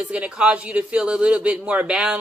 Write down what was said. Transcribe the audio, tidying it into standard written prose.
It's going to cause you to feel a little bit more bound.